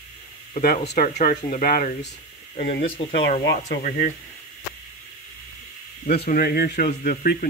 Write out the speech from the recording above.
But that will start charging the batteries. And then this will tell our watts over here. This one right here shows the frequency.